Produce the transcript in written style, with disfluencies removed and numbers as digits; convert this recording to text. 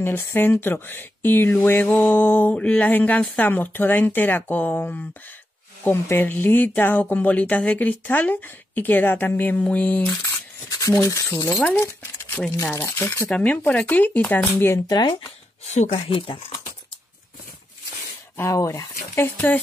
El centro y luego las enganzamos toda entera con perlitas o con bolitas de cristales y queda también muy, muy chulo, ¿vale? Pues nada, esto también por aquí y también trae su cajita. Ahora, esto es